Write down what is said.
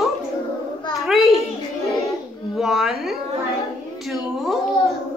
3. 1, 2.